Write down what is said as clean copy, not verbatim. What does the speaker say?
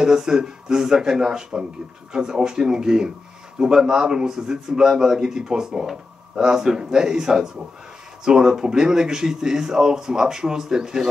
Dass es da keinen Nachspann gibt. Du kannst aufstehen und gehen. Nur bei Marvel musst du sitzen bleiben, weil da geht die Post noch ab. Da hast du, ne, ist halt so. So, und das Problem in der Geschichte ist auch zum Abschluss, der